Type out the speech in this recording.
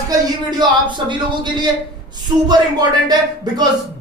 का ये वीडियो आप सभी लोगों के लिए सुपर इंपॉर्टेंट है because